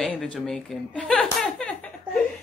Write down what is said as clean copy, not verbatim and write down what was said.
Ain't the Jamaican.